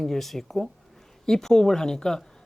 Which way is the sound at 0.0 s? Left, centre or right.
Centre.